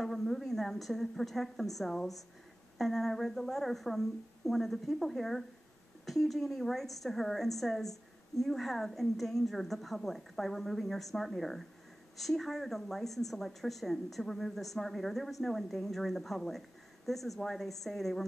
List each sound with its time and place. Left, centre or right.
0.0 s a woman's voice: centre